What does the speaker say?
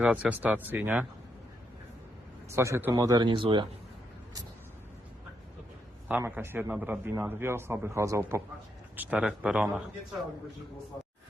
Modernizacja stacji, nie? Co się tu modernizuje? Tam jakaś jedna drabina, dwie osoby chodzą po czterech peronach.